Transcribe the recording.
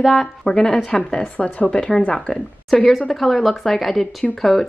That. We're gonna attempt this. Let's hope it turns out good. So here's what the color looks like. I did two coats.